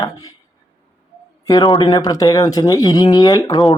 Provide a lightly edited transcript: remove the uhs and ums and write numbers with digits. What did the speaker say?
ഈ റോഡിന് പ്രത്യേകത എന്ന് വെച്ച് കഴിഞ്ഞാൽ ഇരിങ്ങിയൽ റോഡ്.